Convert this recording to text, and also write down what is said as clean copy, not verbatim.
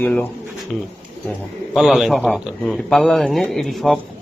গেল। পাল্লা লাইন কবুতর। পাল্লা লাইনে এটি সব।